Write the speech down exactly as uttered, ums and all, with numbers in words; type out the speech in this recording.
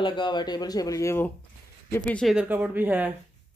लगा हुआ है, टेबल शेबल ये वो। ये पीछे इधर कबर्ड भी है।